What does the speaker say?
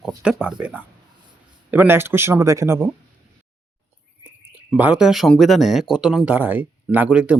করতে পারবে না। এবার নেক্সট কোয়েশ্চেন আমরা দেখে নেব। ভারতের সংবিধানে কত নং ধারায় নাগরিকদের